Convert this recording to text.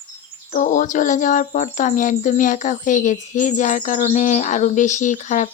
তো ও চলে যাওয়ার পর তো আমি একদমই একা হয়ে গেছি, যার কারণে আরও বেশি খারাপ।